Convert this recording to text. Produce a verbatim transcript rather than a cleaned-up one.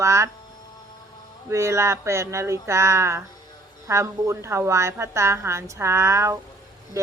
วัด เวลาแปดนาฬิกา ทำบุญถวายภัตตาหารเช้า